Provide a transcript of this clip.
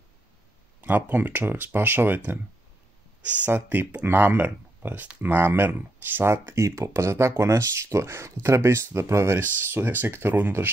Napao me čovek, spašavajte me. Sat i po, namerno, pazite, namerno, sat i po. Pa za tako nešto, to treba isto da proveri sektor unutrašnjih.